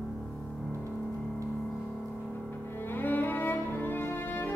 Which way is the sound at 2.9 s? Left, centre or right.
Left.